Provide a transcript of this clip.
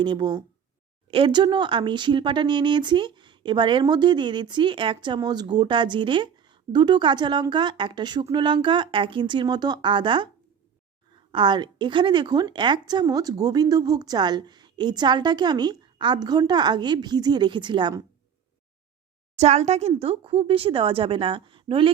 নেব। এর জন্য আমি শিলপাটা নিয়ে নিয়েছি। এবার এর মধ্যে দিয়ে দিচ্ছি 1 চামচ গোটা জিরে, দুটো কাঁচা লঙ্কা, একটা শুকনো লঙ্কা, 1 ইঞ্চির মতো আদা। আর এখানে দেখুন 1 চামচ গোবিন্দভোগ চাল। এই চালটাকে আমি আধ ঘন্টা আগে ভিজিয়ে রেখেছিলাম। চালটা কিন্তু খুব বেশি দেওয়া যাবে না, নইলে